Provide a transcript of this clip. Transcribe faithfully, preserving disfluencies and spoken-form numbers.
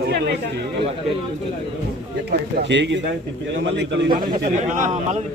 Cake ఇద్దాక తిప్పితే మళ్ళీ.